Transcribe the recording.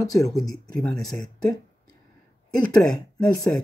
0, quindi rimane 7. Il 3 nel 7.